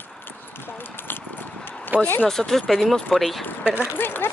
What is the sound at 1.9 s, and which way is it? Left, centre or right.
Speech, right.